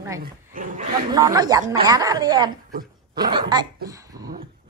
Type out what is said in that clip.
Này nó giành mẹ đó đi em.